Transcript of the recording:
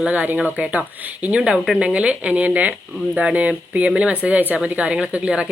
കാര്യങ്ങളൊക്കെ കേട്ടോ. ഇനിയും ഡൗട്ട് ഉണ്ടെങ്കിൽ ഇനി എന്റെ എന്താണ് PM-ൽ മെസ്സേജ് അയച്ചാൽ മതി, കാര്യങ്ങളൊക്കെ ക്ലിയർ ആക്കി.